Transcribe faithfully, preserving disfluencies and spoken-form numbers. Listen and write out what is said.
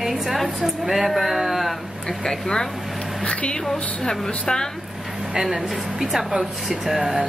Eten. We hebben, even kijken hoor, gyros hebben we staan. En er zitten pita broodjes zitten.